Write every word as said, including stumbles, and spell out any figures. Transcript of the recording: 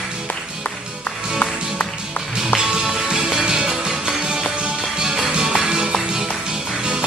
(no speech)